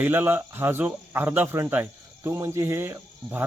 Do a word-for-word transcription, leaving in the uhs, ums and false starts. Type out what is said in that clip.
बैलाला हा जो अर्धा फ्रंट आहे तो म्हणजे हे भारत.